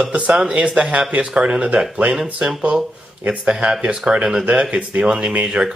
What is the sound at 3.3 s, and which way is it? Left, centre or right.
Speech, right.